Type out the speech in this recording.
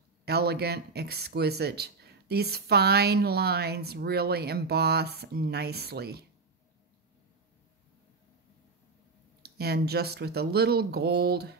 Elegant, exquisite. These fine lines really emboss nicely. And just with a little gold